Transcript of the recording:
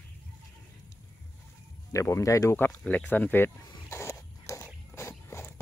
เดี๋ยวผมจะให้ดูครับเหล็กซัลเฟต